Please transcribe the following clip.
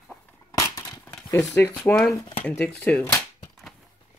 There's disc 1 and disc 2.